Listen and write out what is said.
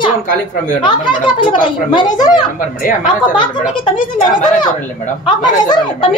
Calling from your number, madam. Manager है आपको बात करने की तमीज नहीं, मैनेजर है आप। मैनेजर है।